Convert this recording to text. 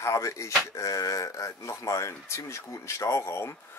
Habe ich nochmal einen ziemlich guten Stauraum.